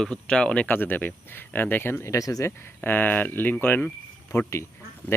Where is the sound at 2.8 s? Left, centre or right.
Left.